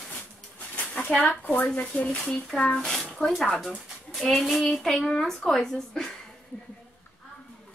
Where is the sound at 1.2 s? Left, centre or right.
Left.